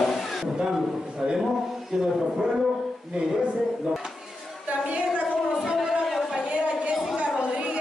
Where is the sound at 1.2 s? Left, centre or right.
Centre.